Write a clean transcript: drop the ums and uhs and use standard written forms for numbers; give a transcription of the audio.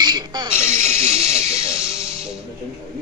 当你离开时候，我们的争吵。